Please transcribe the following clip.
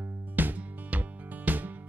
(no speech)